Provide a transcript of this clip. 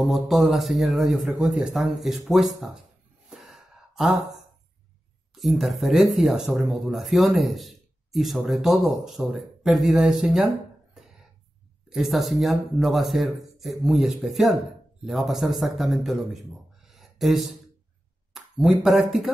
Como todas las señales de radiofrecuencia están expuestas a interferencias sobre modulaciones y sobre todo sobre pérdida de señal, esta señal no va a ser muy especial, le va a pasar exactamente lo mismo. Es muy práctica.